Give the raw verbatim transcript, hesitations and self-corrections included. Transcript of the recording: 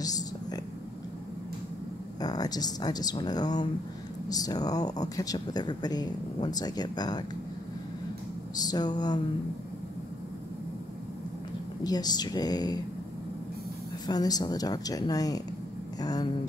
Just, I, uh, I just, I just wanna go home. So I'll, I'll catch up with everybody once I get back. So, um, yesterday I finally saw the doctor at night, and